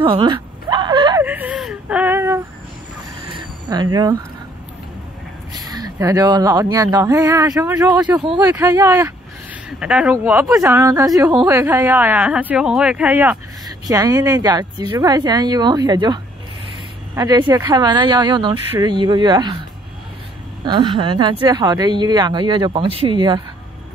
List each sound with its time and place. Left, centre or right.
0.0 s whimper: centre
3.3 s a sound: centre
5.5 s speech: centre
20.6 s speech: centre